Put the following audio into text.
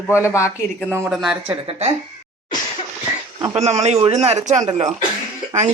ഇതുപോലെ ബാക്കി ഇരിക്കുന്നതും കൂടെ ഒന്ന് അരച്ചെടുക്കട്ടെ. അപ്പം നമ്മൾ ഈ ഉഴുന്ന് അരച്ചുണ്ടല്ലോ, 5.